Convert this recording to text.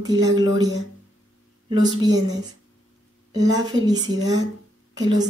Ti la gloria, los bienes, la felicidad que los